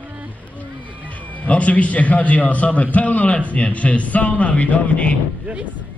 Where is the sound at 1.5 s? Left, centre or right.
Left.